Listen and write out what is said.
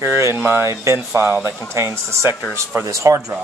In my bin file that contains the sectors for this hard drive.